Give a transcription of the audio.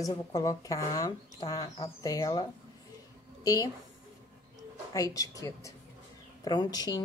Eu vou colocar, tá, a tela e a etiqueta. Prontinho.